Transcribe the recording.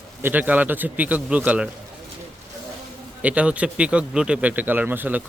এটা কালারটা হচ্ছে peacock blue colour. এটা হচ্ছে পিকক ব্লু টাইপের একটা কালার, মাশাআল্লাহ।